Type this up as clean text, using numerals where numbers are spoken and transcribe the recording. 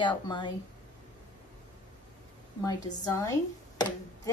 Out my design, and